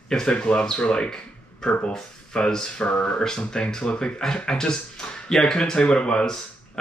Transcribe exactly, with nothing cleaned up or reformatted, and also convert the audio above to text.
If the gloves were like purple fuzz fur or something to look like, I, I just, yeah, I couldn't tell you what it was.